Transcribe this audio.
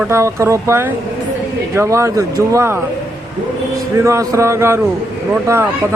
101 రూపాయి. జువ్వా శ్రీనివాసరావు గారు 116.